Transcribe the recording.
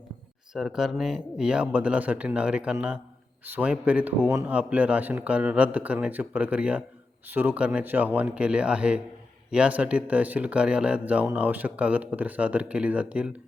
सरकारने या बदलासाठी नागरिकांना स्वयंप्रेरित होऊन आपले राशन कार्ड रद्द करण्याची प्रक्रिया सुरू करण्याचे आवाहन केले आहे. यासाठी तहसील कार्यालयात जाऊन आवश्यक कागदपत्रे सादर केली जातील.